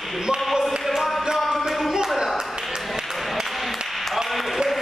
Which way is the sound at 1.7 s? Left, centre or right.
Centre.